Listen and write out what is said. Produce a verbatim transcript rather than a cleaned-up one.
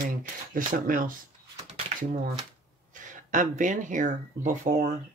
There's something else. Two more. I've been here before.